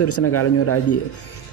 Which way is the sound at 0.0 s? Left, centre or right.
Left.